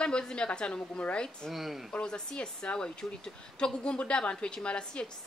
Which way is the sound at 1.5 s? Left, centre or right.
Centre.